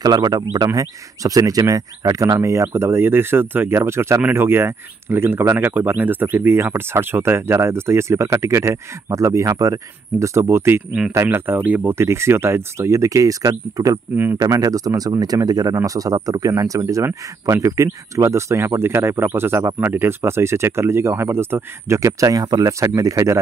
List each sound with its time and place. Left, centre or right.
0.0 s speech: right
11.9 s speech: right
14.1 s speech: right
14.4 s speech: right